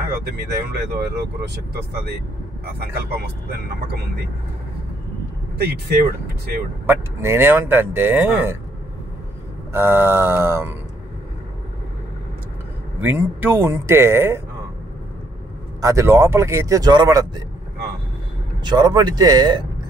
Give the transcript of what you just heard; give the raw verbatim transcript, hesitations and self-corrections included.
కాకపోతే మీ దైవంలో ఏదో ఏదో ఒక రోజు శక్తి వస్తుంది, ఆ సంకల్పం వస్తుంది అని నమ్మకం ఉంది. It saved it saved. But నేనేమంటా అంటే ఆ, వింటూ ఉంటే అది లోపలికైతే జ్వరపడద్ది. చొరబడితే.